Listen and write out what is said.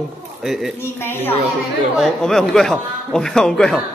哎哎，你没有，我没有红贵哦，我没有红贵哦。